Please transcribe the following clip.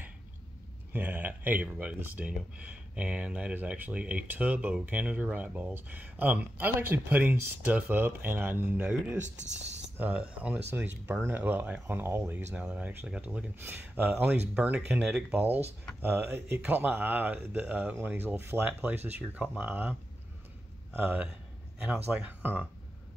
Yeah, hey everybody, this is Daniel, and that is actually a tub of Canada Riot balls. I was actually putting stuff up, and I noticed on some of these Byrna, well, on all these now that I actually got to looking, on these Byrna Kinetic balls, it caught my eye. One of these little flat places here caught my eye, and I was like, huh.